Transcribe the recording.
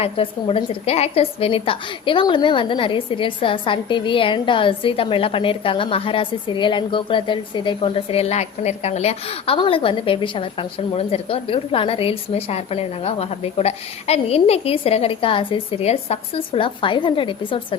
ஆக்ட்ரஸ்க்கு முடிஞ்சிருக்கு. ஆக்ட்ரஸ் வினிதா இவங்களுமே வந்து நிறைய serials Sun TV and Zee தமிழ்லாம் பண்ணியிருக்காங்க. மகாராசி சீரியல் அண்ட் கோகுலத்தில் சீதை போன்ற சீரியல்லாம் ஆக்ட் பண்ணியிருக்காங்க இல்லையா? அவங்களுக்கு வந்து baby shower function முடிஞ்சிருக்கு. ஒரு பியூட்டிஃபுல்லான ரீல்ஸுமே ஷேர் பண்ணியிருந்தாங்க அவங்க ஹப்பி கூட. அண்ட் இன்னைக்கு சிறகடிக்க ஆசை சீரியல் சக்ஸஸ்ஃபுல்லாக 500 எபிசோட்ஸ்.